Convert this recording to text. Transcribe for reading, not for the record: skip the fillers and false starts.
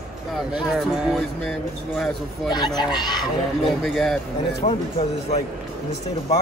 Nah, man, it's two boys, man. We just gonna have some fun and we gonna make it happen. And it's fun because it's like in the state of boxing.